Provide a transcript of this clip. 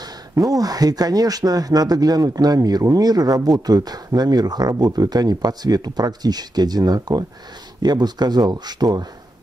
Ну и, конечно, надо глянуть на мир. У мира работают, на мирах работают они по цвету практически одинаково. Я бы сказал, что